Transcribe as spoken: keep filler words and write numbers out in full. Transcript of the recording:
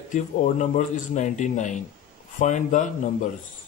Collective odd numbers is ninety-nine. Find the numbers.